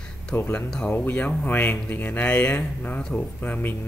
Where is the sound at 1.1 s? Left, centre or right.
Left.